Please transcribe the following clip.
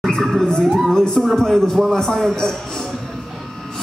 This EP release. So we're gonna play this one last song.